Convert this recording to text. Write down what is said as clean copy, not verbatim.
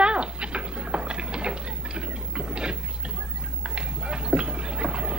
Out.